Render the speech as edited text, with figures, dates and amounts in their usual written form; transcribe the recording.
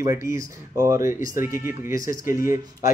और इस तरीके की केसेस के लिए।